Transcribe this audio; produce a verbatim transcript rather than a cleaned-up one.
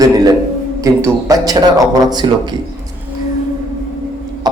নিলেন, কিন্তু বাচ্চাটার অপরাধ ছিল কি?